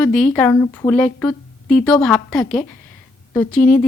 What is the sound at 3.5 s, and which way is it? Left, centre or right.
Speech, left.